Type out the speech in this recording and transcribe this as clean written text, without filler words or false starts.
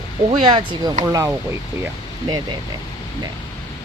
오호야 지금 올라오고 있고요. 네네네. 네.